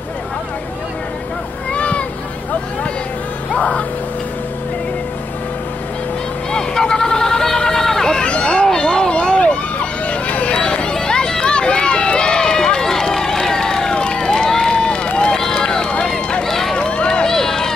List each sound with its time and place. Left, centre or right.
1.7 s boat: left
3.5 s music: left
6.5 s a sound: centre
15.5 s run: centre
16.8 s run: left